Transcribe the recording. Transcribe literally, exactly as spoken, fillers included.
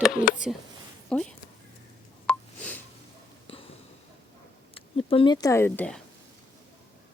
Теплиці. Ой. Не пам'ятаю де.